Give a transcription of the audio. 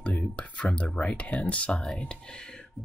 loop from the right-hand side.